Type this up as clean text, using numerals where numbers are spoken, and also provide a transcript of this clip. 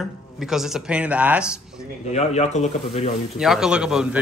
Because it's a pain in the ass. Yeah, y'all can look up a video on YouTube. Y'all can look up a